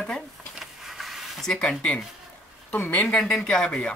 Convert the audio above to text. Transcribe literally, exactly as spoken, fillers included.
हैं इसके कंटेंट। तो मेन कंटेंट क्या है भैया?